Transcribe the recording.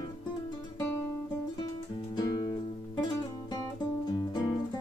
(no speech)